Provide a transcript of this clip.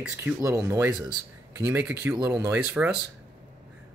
Makes cute little noises. Can you make a cute little noise for us?